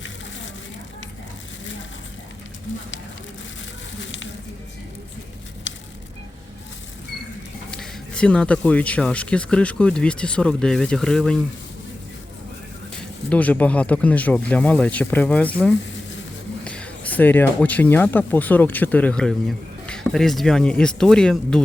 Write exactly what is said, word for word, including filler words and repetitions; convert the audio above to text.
Ціна такої чашки з кришкою двісті сорок дев'ять гривень. Дуже багато книжок для малечі привезли. Серія «Оченята» по сорок чотири гривні. Різдвяні історії дуже.